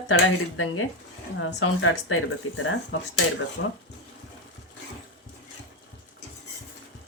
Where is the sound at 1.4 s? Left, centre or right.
Left.